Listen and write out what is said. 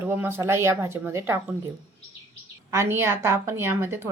सर्व मसाला या भाजीमध्ये टाकून घेऊ. आणि आता आपण यामध्ये